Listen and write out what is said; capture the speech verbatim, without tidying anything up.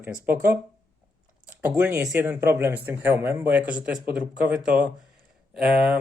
Spoko. Ogólnie jest jeden problem z tym hełmem, bo jako że to jest podróbkowy, to.